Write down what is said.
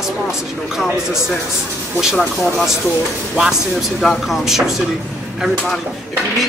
Sponsors, you know, Commas and Cents, What Should I Call My Store, YCMC.com, Shoe City, everybody. If you need